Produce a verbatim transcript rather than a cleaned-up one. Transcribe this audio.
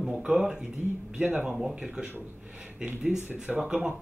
Mon corps, il dit bien avant moi quelque chose. Et l'idée, c'est de savoir comment.